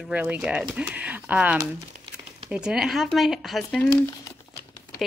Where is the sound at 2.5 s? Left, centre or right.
Centre.